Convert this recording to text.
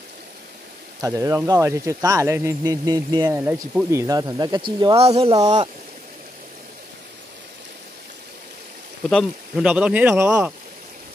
Thằng để rong gạo thì chơi cá lên nè nè nè nè lấy chỉ bút đi là thằng ta cái chi vô thế là. Bố tâm lần đầu bố tâm thế rồi.